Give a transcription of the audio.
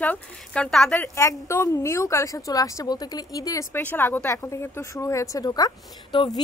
কারণ তাদের একদম নিউ কালেকশন চলে আসছে, বলতে গেলে ঈদের স্পেশাল আগত এখন থেকে তো শুরু হয়েছে ঢোকা। তো।